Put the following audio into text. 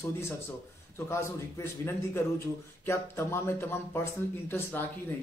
શોધી શકશો. તો ખાસ હું રિક્વેસ્ટ, વિનંતી કરું છું કે આપ તમામે તમામ પર્સનલ ઇન્ટરેસ્ટ રાખીને.